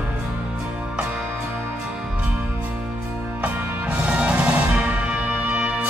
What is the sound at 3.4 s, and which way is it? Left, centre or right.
Music, centre.